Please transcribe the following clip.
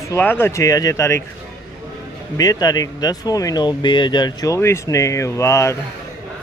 સ્વાગત છે. આજે તારીખ 2 તારીખ 10મો મહિનો 2024ને વાર.